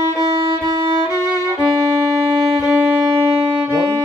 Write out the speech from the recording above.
1,